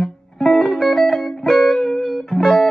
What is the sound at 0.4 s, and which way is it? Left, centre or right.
Music, centre.